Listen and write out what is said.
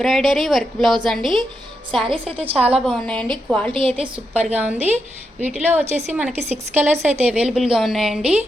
Embroidery work blouse అండి. శారీస్ అయితే చాలా బాగున్నాయండి. క్వాలిటీ అయితే సూపర్గా ఉంది. వీటిలో వచ్చేసి మనకి 6 కలర్స్ అయితే అవైలబుల్గా ఉన్నాయండి.